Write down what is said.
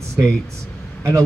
States and a